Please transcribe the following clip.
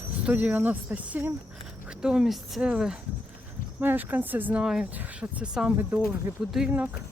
197. Хто місцеві мешканці, знають, що це самий довгий будинок.